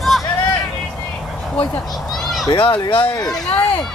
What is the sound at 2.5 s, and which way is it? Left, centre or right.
Speech, left.